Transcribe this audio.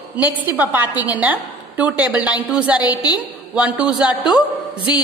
Next இப்போ பார்த்தீங்கன்னா 2 table 9 2 are 18, 1 2 are 2, 0.